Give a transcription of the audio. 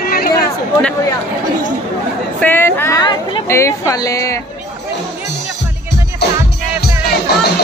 এইফালে।